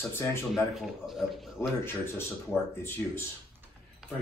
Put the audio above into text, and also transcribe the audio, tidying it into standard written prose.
Substantial medical literature to support its use. For